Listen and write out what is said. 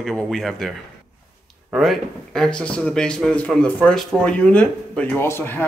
Look at what we have there. All right, access to the basement is from the first floor unit, but you also have